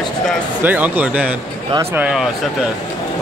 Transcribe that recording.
Is that your uncle or dad? That's my stepdad.